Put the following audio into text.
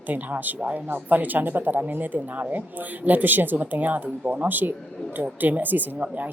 သင်ထားတာရှိပါတယ်။နောက် furniture နဲ့ပတ်သက်တာနည်းနည်းသင်ထားတယ်။ Electrician ဆိုမသင်ရသေးဘူးပေါ့နော်။ရှေ့တင်မဲ့အစီအစဉ်တော့အများကြီး။